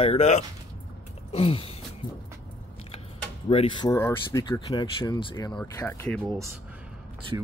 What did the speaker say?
Wired up, ready for our speaker connections and our cat cables to